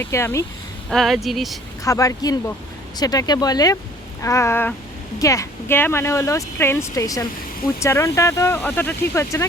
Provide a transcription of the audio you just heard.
থেকে আমি জিনিস খাবার কিনবো, সেটাকে বলে গ্যা। গ্যা মানে হলো ট্রেন স্টেশন। উচ্চারণটা তো অতটা ঠিক হচ্ছে না।